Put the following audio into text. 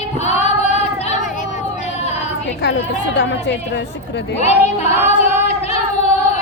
हे खाल होतं सुदामा चैत्र शुक्रदेव.